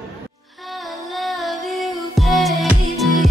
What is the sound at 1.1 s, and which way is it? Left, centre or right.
Music, centre.